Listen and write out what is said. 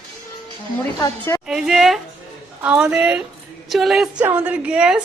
মুড়ি খাচ্ছে। এই যে আমাদের চলে এসছে আমাদের গেস্ট।